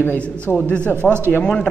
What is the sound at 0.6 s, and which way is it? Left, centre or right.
Speech, left.